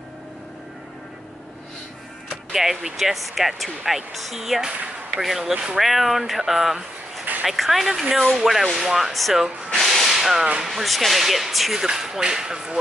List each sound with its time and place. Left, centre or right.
2.5 s speech: centre
9.8 s hiss: centre
10.6 s speech: centre